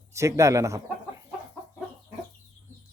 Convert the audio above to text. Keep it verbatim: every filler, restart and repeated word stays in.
เช็คได้แล้วนะครับ